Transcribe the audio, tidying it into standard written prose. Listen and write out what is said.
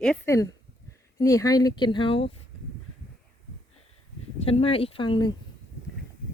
เอสเซน นี่ไฮลิเกนเฮาส์ ฉันมาอีกฝั่งหนึ่ง